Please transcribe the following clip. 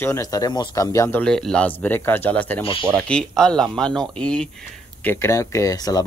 Estaremos cambiándole las brecas, ya las tenemos por aquí a la mano y que creo que se las